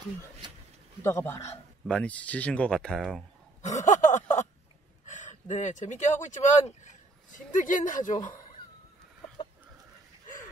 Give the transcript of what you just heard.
보다가 말아. 많이 지치신 것 같아요. 네, 재밌게 하고 있지만 힘들긴 하죠.